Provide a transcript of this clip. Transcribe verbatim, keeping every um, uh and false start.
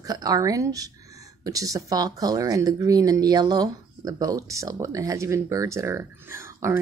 Orange, which is a fall color, and the green and yellow, the boat, sailboat, and it has even birds that are orange.